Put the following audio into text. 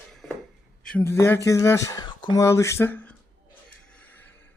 Şimdi diğer kediler kuma alıştı.